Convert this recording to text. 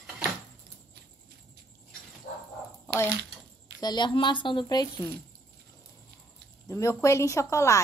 Olha, isso ali é a arrumação do pretinho. Do meu coelhinho chocolate.